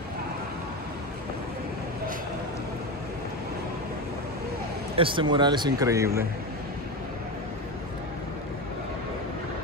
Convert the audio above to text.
Este mural es increíble.